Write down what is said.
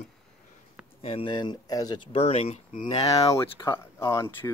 And then as it's burning, now it's caught onto